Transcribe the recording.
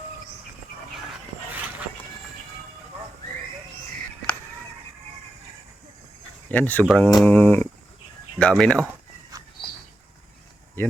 Yan, sobrang dami na oh. Yan.